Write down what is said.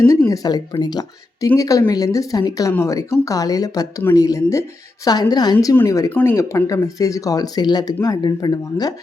வந்து நீங்கள் செலக்ட் பண்ணிக்கலாம். திங்கக்கிழமையிலேருந்து சனிக்கிழமை வரைக்கும் காலையில் 10 மணிலேருந்து சாயந்தரம் 5 மணி வரைக்கும் நீங்கள் பண்ணுற மெசேஜ், கால்ஸ் எல்லாத்துக்குமே அட்டன் பண்ணுவாங்க.